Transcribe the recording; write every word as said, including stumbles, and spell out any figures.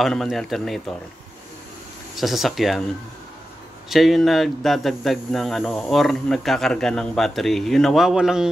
Naman ni alternator sa sasakyan, siya yung nagdadagdag ng ano or nagkakarga ng battery. Yung nawawalang.